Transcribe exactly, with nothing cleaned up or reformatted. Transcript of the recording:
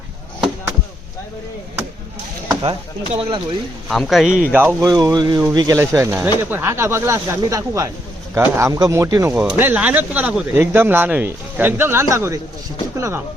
काय? तुमका बघला होळी? आमका ही गाव गोळी उभी उभी केल्याशिवाय ना. नाही नाही, पण हा काय बघलास का? मी दाखवू काय? का आमका मोठी नको. नाही, लहानच तुका दाखवते. एकदम लहान हवी कारण- एकदम लहान दाखवते, चुक नका.